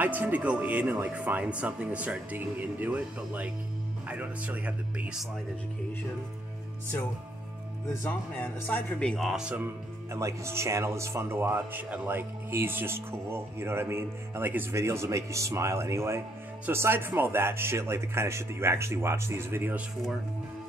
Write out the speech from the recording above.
I tend to go in and like find something and start digging into it, but like I don't necessarily have the baseline education. So the Zompman, aside from being awesome and like his channel is fun to watch and like he's just cool, you know what I mean? And like his videos will make you smile anyway. So aside from all that shit, like the kind of shit that you actually watch these videos for,